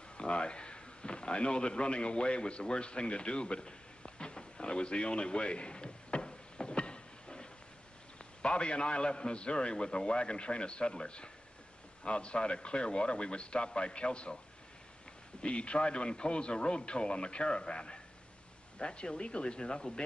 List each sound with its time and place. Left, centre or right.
0.2 s a sound: left
8.2 s a man's voice: left
15.4 s a man's voice: left